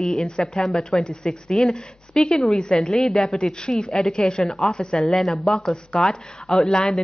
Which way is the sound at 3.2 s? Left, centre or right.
Centre.